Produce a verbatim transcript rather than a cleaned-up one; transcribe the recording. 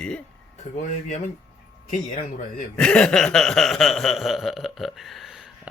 그거에 비하면 걔 얘랑 놀아야지 여기.